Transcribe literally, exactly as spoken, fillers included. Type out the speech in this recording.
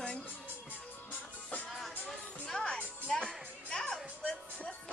Thing? Not. Let's not. No, no. Let's let's.